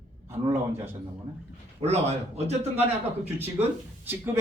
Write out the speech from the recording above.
안 올라온지 하셨나 보네. 올라와요. 어쨌든 간에 아까 그 규칙은 직급에.